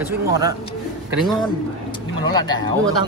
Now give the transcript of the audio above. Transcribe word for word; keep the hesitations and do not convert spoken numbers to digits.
Cái sweet ngọt á. Cái đấy ngon. Nhưng mà nó là đảo. Nhưng mà tao.